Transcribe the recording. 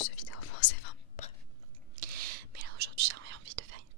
De vidéos en français, enfin bref. Mais là aujourd'hui j'avais envie de faire une